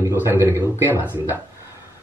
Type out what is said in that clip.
의미로 사용되는 경우도 꽤 많습니다.